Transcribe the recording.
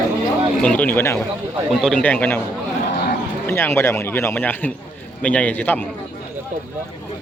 เบิ่งตัวนี้ก็น่าวะเบิ่งตัวแดงๆก็น่าวะ มันย่างบ่ได้บางนี้พี่น้องมันย่าง ไม่ใหญ่สิต่ำ